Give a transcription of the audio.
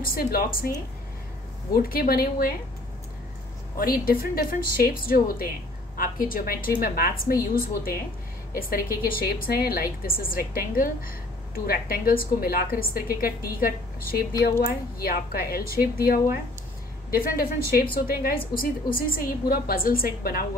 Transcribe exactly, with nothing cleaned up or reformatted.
से ब्लॉक्स हैं, वुड के बने हुए हैं और ये different different shapes जो होते हैं आपकी ज्योमेट्री में, मैथ्स में यूज होते हैं। इस तरीके के शेप्स हैं, like this is rectangle, two rectangles को मिलाकर इस तरीके का टी का शेप दिया हुआ है, ये आपका एल शेप दिया हुआ है। Different different shapes होते हैं गाइज, उसी उसी से ये पूरा पजल सेट बना हुआ।